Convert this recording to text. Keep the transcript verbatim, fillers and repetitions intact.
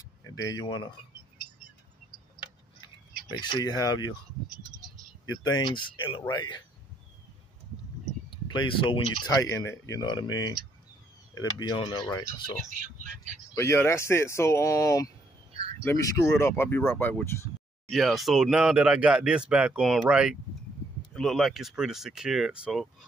And then you wanna make sure you have your, your things in the right place so when you tighten it, you know what I mean, it'll be on there right. So, but yeah, that's it. So um, let me screw it up. I'll be right back with you. Yeah, so now that I got this back on right, it looked like it's pretty secure. So.